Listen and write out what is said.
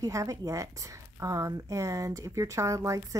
You haven't yet. And if your child likes